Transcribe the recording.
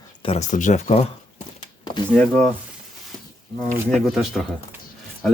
Teraz to drzewko. Z niego, no z niego też trochę. Ale